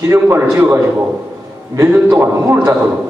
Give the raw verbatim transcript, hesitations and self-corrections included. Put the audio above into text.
기념관을 지어가지고 몇 년 동안 문을 닫아놓고.